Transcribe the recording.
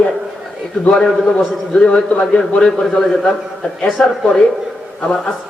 একটু দোয়া নেওয়ার জন্য বসেছি, যদি হয়তো মাগরিবের পরে পরে চলে যেতাম। আর এসার পরে আমার আজকে।